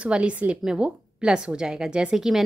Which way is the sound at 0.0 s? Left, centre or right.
Centre.